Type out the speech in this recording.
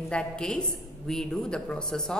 In that case, we do the process